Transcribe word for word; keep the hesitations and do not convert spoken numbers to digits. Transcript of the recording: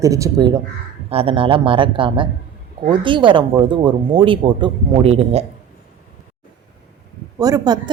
திரிச்சு போயிடும். அதனால் மறக்காமல் கொதி வரும்பொழுது ஒரு மூடி போட்டு மூடிடுங்க. ஒரு பத்து.